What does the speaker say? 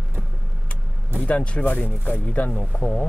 2단 출발이니까 2단 놓고.